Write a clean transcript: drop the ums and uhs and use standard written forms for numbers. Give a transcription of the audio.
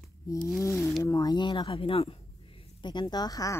นี่ได้หม้อใหญ่แล้วค่ะพี่น้อง ไปกันต่อค่ะ